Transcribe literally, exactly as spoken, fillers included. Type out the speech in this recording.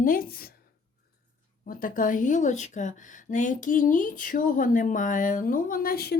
Отака гілочка, на якій нічого немає. Ну, вона ще